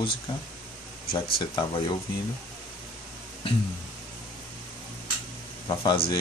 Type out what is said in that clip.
Música, já que você estava aí ouvindo, para fazer.